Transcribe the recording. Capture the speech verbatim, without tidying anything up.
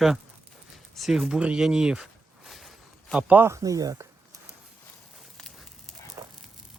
Цих бур'янів. А пахне як.